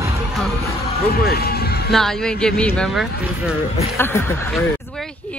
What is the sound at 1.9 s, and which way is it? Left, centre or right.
Speech, centre.